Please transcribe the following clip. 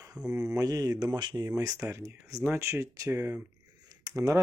Моєї домашньої майстерні. Значить, наразі.